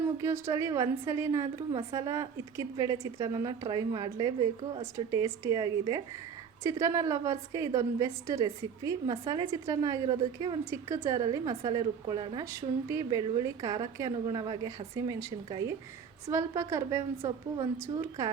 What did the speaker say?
ಮುಗಿಯೋಷ್ಟರಲ್ಲಿ ಒಂದ್ಸಲಿನಾದರೂ ಮಸಾಲ ಇದ್ಕಿದ ಬೇಳೆ ಚಿತ್ರಾನ್ನನ ಟ್ರೈ ಮಾಡಲೇಬೇಕು, ಅಷ್ಟು ಟೇಸ್ಟಿಯಾಗಿದೆ. ಚಿತ್ರಾನ್ನ ಲವರ್ಸ್ಗೆ ಇದೊಂದು ಬೆಸ್ಟ್ ರೆಸಿಪಿ. ಮಸಾಲೆ ಚಿತ್ರಾನ್ನ ಆಗಿರೋದಕ್ಕೆ ಒಂದು ಚಿಕ್ಕ ಜಾರಲ್ಲಿ ಮಸಾಲೆ ರುಬ್ಕೊಳ್ಳೋಣ. ಶುಂಠಿ, ಬೆಳ್ಳುಳ್ಳಿ, ಖಾರಕ್ಕೆ ಅನುಗುಣವಾಗಿ ಹಸಿಮೆಣಸಿನ್ಕಾಯಿ, ಸ್ವಲ್ಪ ಕರಿಬೇವಿನ ಸೊಪ್ಪು, ಒಂಚೂರು.